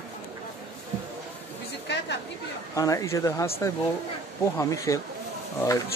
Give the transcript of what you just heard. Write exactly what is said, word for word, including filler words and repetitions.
Ана иҷода ҳастай бо бо ҳами хел.